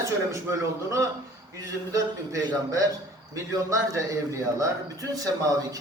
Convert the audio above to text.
Söylemiş böyle olduğunu? 124 bin peygamber, milyonlarca evliyalar, bütün semavi.